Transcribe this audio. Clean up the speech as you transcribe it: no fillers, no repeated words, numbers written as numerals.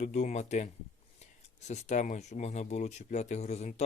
Придумати систему, щоб можна було чіпляти горизонтально.